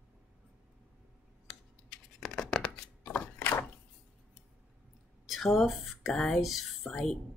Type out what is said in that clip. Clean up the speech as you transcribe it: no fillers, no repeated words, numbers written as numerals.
Tough guys fight.